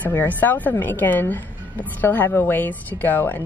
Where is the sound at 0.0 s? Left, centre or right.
Left.